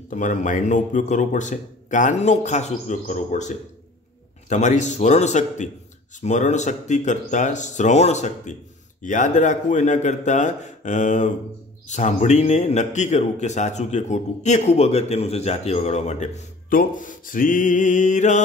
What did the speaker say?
તમારા માઇન્ડનો ઉપયોગ કરવો પડશે, કાનનો ખાસ ઉપયોગ કરવો પડશે. તમારી સ્મરણ શક્તિ, સ્મરણ શક્તિ કરતાં શ્રવણ શક્તિ, યાદ રાખવું એના કરતાં સાંભળીને નક્કી કરવું કે સાચું કે ખોટું, એ ખૂબ અગત્યનું છે જાતિ વગાડવા માટે. તો શ્રી